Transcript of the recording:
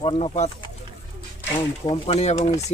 কর্ণপাত কোম্পানি এবং।